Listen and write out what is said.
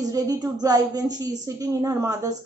Is ready to drive when she is sitting in her mother's.